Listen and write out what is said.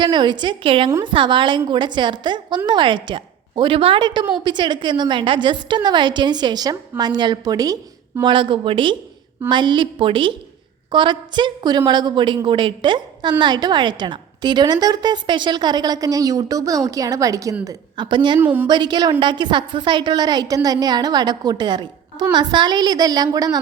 എണ്ണ ഒഴിച്ച് കിഴങ്ങും സവാളയും കൂടെ ചേർത്ത് ഒന്ന് വഴറ്റുക. ഒരുപാടിട്ട് മൂപ്പിച്ചെടുക്കുകയൊന്നും വേണ്ട, ജസ്റ്റ് ഒന്ന് വഴറ്റിയതിന് ശേഷം മഞ്ഞൾപ്പൊടി, മുളക് പൊടി, മല്ലിപ്പൊടി, കുറച്ച് കുരുമുളക് പൊടിയും കൂടെ ഇട്ട് നന്നായിട്ട് വഴറ്റണം. തിരുവനന്തപുരത്തെ സ്പെഷ്യൽ കറികളൊക്കെ ഞാൻ യൂട്യൂബ് നോക്കിയാണ് പഠിക്കുന്നത്. അപ്പം ഞാൻ മുമ്പൊരിക്കലും ഉണ്ടാക്കി സക്സസ് ആയിട്ടുള്ള ഒരു ഐറ്റം തന്നെയാണ് വടക്കൂട്ട് കറി. അപ്പോൾ മസാലയിൽ ഇതെല്ലാം കൂടെ